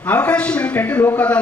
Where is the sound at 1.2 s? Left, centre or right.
Centre.